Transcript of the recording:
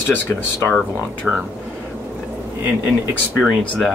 Just going to starve long term and experience that.